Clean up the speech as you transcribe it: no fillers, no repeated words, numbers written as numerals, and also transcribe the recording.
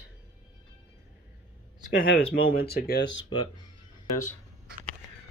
It's gonna have its moments, I guess, but yes.